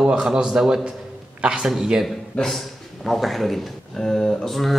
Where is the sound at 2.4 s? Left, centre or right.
Left.